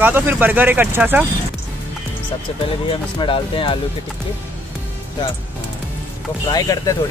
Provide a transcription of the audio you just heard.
तो फिर बर्गर एक अच्छा सा। सबसे पहले भी हम इसमें डालते हैं आलू की टिक्की। अच्छा, तो फ्राई करते हैं थोड़ी।